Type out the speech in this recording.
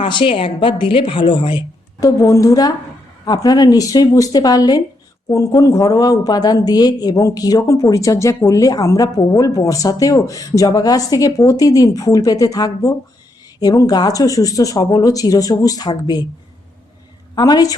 মাসে একবার দিলে ভালো হয়। তো বন্ধুরা, আপনারা নিশ্চয়ই বুঝতে পারলেন কোন কোন ঘরোয়া উপাদান দিয়ে এবং কীরকম পরিচর্যা করলে আমরা প্রবল বর্ষাতেও জবা গাছ থেকে প্রতিদিন ফুল পেতে থাকব এবং গাছও সুস্থ সবল ও চিরসবুজ থাকবে। আমার এই